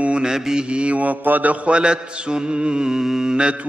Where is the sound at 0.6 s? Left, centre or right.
Right.